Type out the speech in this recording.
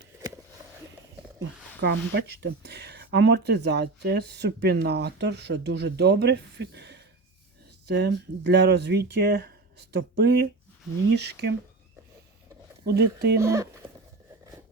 Бачите? Амортизація, супінатор, що дуже добре. Це для розвиття стопи, ніжки у дитини.